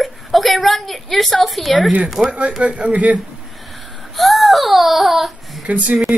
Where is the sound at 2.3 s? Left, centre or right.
Right.